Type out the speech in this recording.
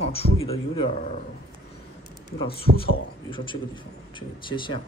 处理的有点粗糙啊，比如说这个地方这个接线。